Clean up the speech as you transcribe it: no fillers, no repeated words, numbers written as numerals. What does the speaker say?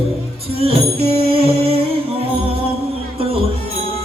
ชื่อเก๋หอมกลุ่น